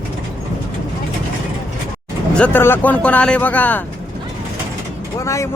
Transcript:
जत्रेला कोण कोण आले बघा. कोण आहे?